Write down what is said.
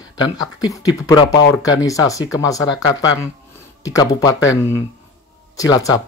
Dan aktif di beberapa organisasi kemasyarakatan di Kabupaten Cilacap.